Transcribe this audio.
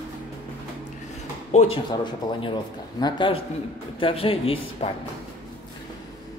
Очень хорошая планировка. На каждом этаже есть спальня.